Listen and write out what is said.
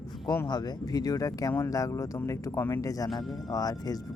কম হবে। ভিডিওটা কেমন লাগলো তোমরা একটু কমেন্টে জানাবে, আর ফেসবুক।